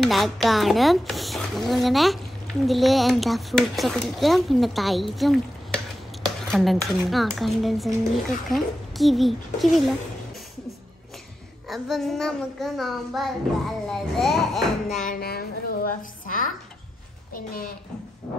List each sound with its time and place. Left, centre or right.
0.0 s child singing: centre
11.7 s child singing: centre
15.0 s a woman's voice: left